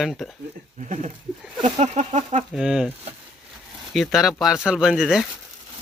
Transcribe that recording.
ಗಂಟು. ಈ ಥರ ಪಾರ್ಸಲ್ ಬಂದಿದೆ.